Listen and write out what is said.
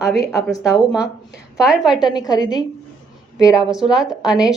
આવી. આ પ્રસ્તાવોમાં ફાયર ફાઇટરની ખરીદી, વેરા વસૂલાત અને